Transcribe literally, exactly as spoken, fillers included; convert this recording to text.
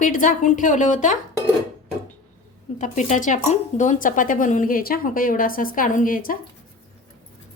पीठ झाकून ठेवलं होतं. आता पिठाचे आपण दोन चपात्या बनवून घ्यायच्या. हो का, एवढा असाच काढून घ्यायचा.